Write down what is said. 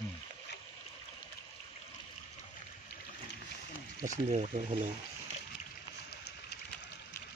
Passenger hello.